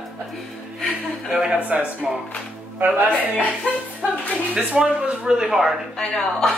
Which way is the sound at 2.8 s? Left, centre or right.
Right.